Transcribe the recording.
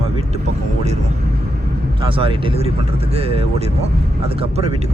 வீட்டு பக்கம் ஓடிடுவோம். சாரி, டெலிவரி பண்ணுறதுக்கு ஓடிடுவோம். அதுக்கப்புறம் வீட்டுக்கு.